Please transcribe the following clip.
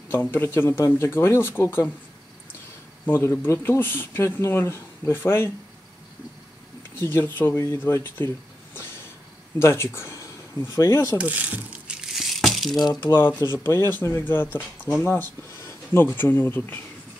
Там оперативная память я говорил сколько. Модуль Bluetooth 5.0, Wi-Fi 5 герцовый и 2.4. Датчик NFC этот для оплаты, GPS навигатор, GLONASS. Много чего у него тут.